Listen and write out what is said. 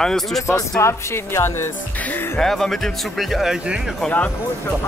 Janis, du Spasti. Verabschieden, Janis. Ja, aber mit dem Zug bin ich hier hingekommen. Ja, gut.